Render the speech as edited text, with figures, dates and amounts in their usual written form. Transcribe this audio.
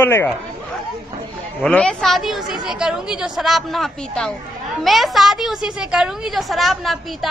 बोलेगा? बोलो। मैं शादी उसी से करूंगी जो शराब ना पीता हो। मैं शादी उसी से करूंगी जो शराब ना पीता।